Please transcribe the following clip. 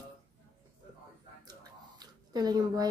Ito lang yung buhay.